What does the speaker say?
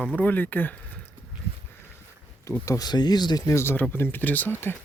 Там ролики. Тут все їздить, низ зараз будемо підрізати.